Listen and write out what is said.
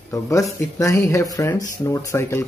तो बस इतना ही है friends note cycle.